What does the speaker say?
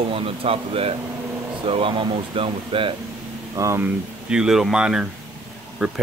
On the top of that, so I'm almost done with that. Few little minor repairs.